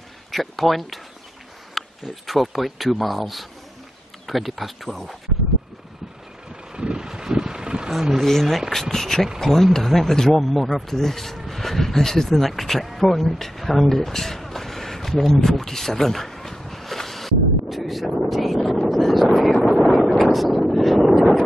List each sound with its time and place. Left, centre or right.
0.3 s speech: centre
1.8 s a sound: centre
2.2 s speech: centre
6.7 s vehicle: right
7.9 s speech: centre
9.4 s a sound: centre